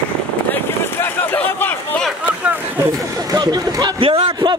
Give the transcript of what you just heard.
Hey, give us back up. There are